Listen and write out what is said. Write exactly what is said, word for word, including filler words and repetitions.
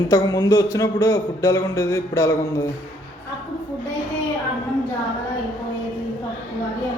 ఇంతకు ముందు వచ్చినప్పుడు ఫుడ్ ఎలాగుండేది, ఇప్పుడు ఎలాగుంది? అప్పుడు ఫుడ్ అయితే అన్నం జావలా అయిపోయేది, పప్పు అవి.